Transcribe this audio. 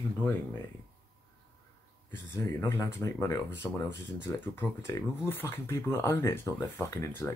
Annoying me. Because you're not allowed to make money off of someone else's intellectual property. Well, all the fucking people that own it, it's not their fucking intellectual.